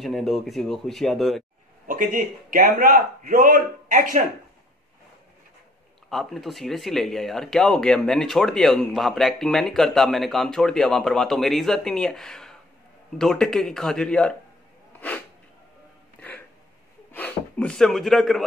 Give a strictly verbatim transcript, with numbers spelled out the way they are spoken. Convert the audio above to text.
दो, किसी को खुशियाँ दो। ओके जी, camera roll action. आपने तो सीरियस ही ले लिया यार, क्या हो गया? मैंने छोड़ दिया वहां पर, एक्टिंग मैं नहीं करता, मैंने काम छोड़ दिया वहां पर, वहां तो मेरी इज्जत ही नहीं है। दो टक्के की खातिर यार मुझसे मुजरा करवा।